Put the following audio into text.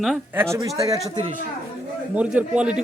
না? 120 থেকে 130। মরিচের কোয়ালিটি।